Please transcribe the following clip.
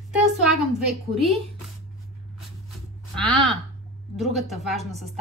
Та слагам две кори. Другата важна съставка.